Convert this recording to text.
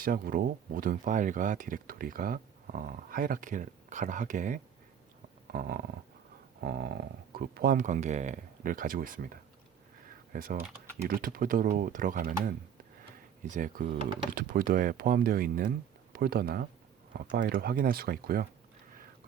시작으로 모든 파일과 디렉토리가 hierarchical하게 그 포함 관계를 가지고 있습니다. 그래서 이 root 폴더로 들어가면은 이제 그 root 폴더에 포함되어 있는 폴더나 파일을 확인할 수가 있고요.